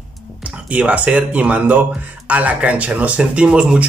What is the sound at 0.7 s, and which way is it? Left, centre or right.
A man's voice, right.